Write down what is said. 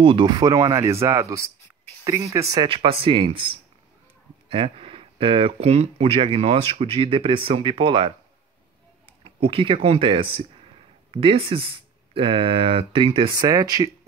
Estudo foram analisados 37 pacientes, né, com o diagnóstico de depressão bipolar. O que que acontece? Desses 37,